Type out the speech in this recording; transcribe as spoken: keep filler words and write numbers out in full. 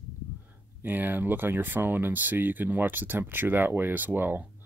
and look on your phone and see. You can watch the temperature that way as well.